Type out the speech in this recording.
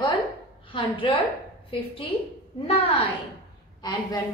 759. And when